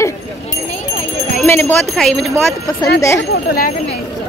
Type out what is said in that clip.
मैंने बहुत खाई, मुझे बहुत पसंद है।